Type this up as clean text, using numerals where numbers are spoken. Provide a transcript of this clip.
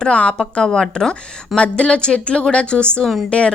ఆ పక్క వాటర్, మధ్యలో చెట్లు కూడా చూస్తూ ఉంటే.